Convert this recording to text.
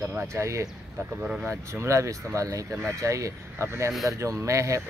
करना चाहिए, तकब्बुराना जुमला भी इस्तेमाल नहीं करना चाहिए। अपने अंदर जो मैं है।